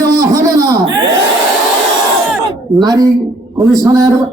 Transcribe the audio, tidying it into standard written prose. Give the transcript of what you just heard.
দেওয়া হবে না। নারী কমিশনের।